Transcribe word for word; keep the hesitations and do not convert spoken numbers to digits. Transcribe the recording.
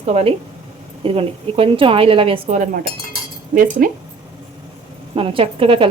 వేసుకోవాలి. ఇదిగోండి, ఈ కొంచెం ఆయిల్ ఇలా వేసుకోవాలన్నమాట. వేసుకుని మనం చక్కగా.